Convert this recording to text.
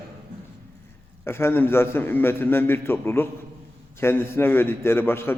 Efendimiz Aleyhisselam ümmetimden bir topluluk kendisine verdikleri başka